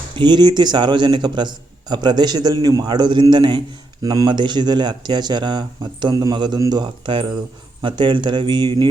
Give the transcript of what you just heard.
ಈ ರೀತಿ ಸಾರ್ವಜನಿಕ ಪ್ರದೇಶದಲ್ಲಿ ನೀವು ಮಾಡೋದ್ರಿಂದನೇ ನಮ್ಮ ದೇಶದಲ್ಲಿ ಅತ್ಯಾಚಾರ ಮತ್ತೊಂದು ಮಗದೊಂದು ಆಗ್ತಾ ಇರೋದು. ಮತ್ತೆ ಹೇಳ್ತಾರೆ, we need.